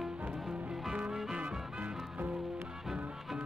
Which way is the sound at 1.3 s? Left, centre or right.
Right.